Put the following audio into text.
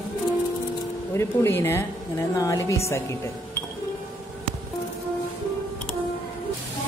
ഒരു പുളീനെ ഇങ്ങനെ 4 പീസാക്കിയിട്ട്.